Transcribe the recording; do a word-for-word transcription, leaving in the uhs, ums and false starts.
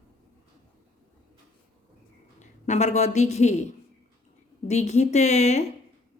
Number গ, দিঘি। দিঘিতে।